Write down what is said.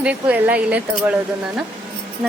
ಬೇಕು ಎಲ್ಲ ಇಲ್ಲೇ ತಗೊಳ್ಳೋದು ನಾನು.